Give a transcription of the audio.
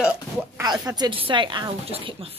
If I did say, ow, just kick my